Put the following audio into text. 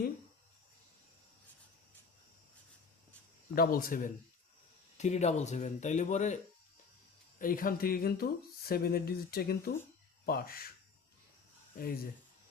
77, 377। তাইলে পরে এইখান থেকে কিন্তু সেভেনের ডিজিটটা কিন্তু পাস। এই যে।